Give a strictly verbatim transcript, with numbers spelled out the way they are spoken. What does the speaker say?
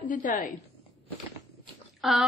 Good day. Um,